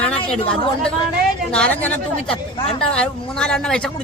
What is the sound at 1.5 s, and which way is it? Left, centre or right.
Speech, centre.